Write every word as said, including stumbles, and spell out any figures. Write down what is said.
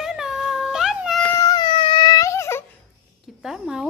Channel. Kita mau